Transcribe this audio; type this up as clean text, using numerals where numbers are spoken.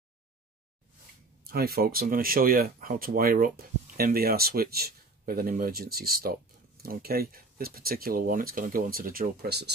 Hi folks, I'm going to show you how to wire up NVR switch with an emergency stop. Okay, this particular one, it's going to go onto the drill press that's